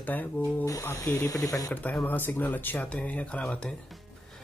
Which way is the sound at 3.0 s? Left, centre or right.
Left.